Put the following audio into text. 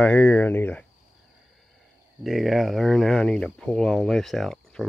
Right here, I need to dig out there. Now I need to pull all this out from